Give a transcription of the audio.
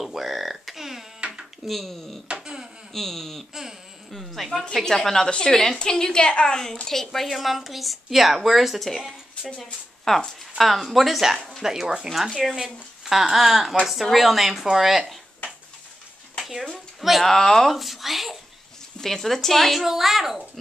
Work. Like we picked up another student. Can you get tape right here, Mom, please? Yeah, where is the tape? Right there. Oh, what is that that you're working on? Pyramid. What's the real name for it? Pyramid? Wait. No. What? Begins with a T. Quadrilateral.